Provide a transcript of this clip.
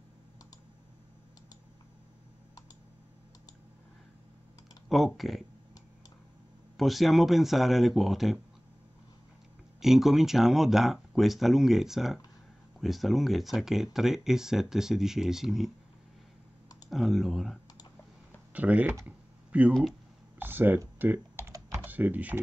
Ok, possiamo pensare alle quote. Incominciamo da questa lunghezza che è 3 e 7 sedicesimi. Allora, 3 più 7 sedicesimi.